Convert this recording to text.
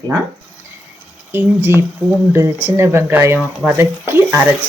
இஞ்சி, பூண்டு, சின்ன வெங்காயம் வதக்கி அரைச்சி.